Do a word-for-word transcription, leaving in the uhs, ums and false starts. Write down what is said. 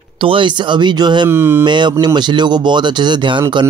तो गाइस अभी जो है मैं अपनी मछलियों को बहुत अच्छे से ध्यान करने।